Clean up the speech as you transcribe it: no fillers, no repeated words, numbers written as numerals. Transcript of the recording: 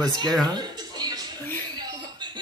Was scared, huh?